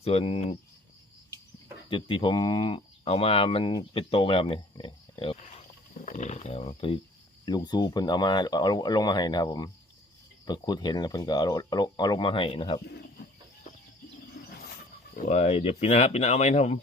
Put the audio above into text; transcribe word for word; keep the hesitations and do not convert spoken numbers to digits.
ส่วน จุดที่ผมเอามามันเป็นโตมาแล้วครับนี่นี่เออ นี่ครับพอดีลุงซูเพิ่นเอามาเอาลงเอาลงมาให้นะครับ ผม เพิ่นขุดเห็นแล้วเพิ่นก็เอาลงเอาลงเอาลงมาให้นะครับ ไว้เดี๋ยวปีหน้าปีหน้าเอาไหมนะครับผม